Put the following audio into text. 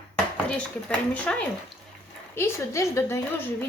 Трішки перемішаю і сюди ж додаю живі.